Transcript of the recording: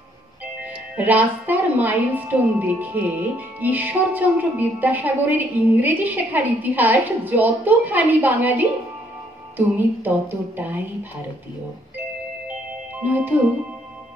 রাস্তার মাইলস্টোন দেখে ঈশ্বরচন্দ্র বিদ্যাসাগরের ইংরেজি শেখার ইতিহাস যতখানি বাঙালি, তুমি ততটাই ভারতীয়। নয়তো।